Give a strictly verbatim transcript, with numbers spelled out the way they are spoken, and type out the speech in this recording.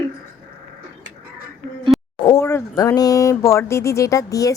ওর মানে বড়দিদি যেটা দিয়ে।